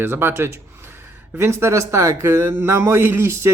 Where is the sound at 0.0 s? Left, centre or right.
Right.